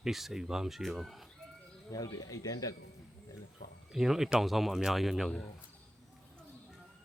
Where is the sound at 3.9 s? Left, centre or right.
Centre.